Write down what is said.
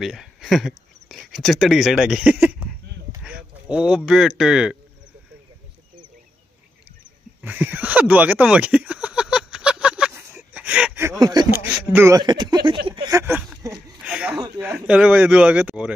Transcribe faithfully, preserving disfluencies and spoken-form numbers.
चित्तड़ी side आ गई। ओ बेटे दुआ खत्म हो गई, दुआ खत्म हो गई। अरे भाई दुआ खत्म।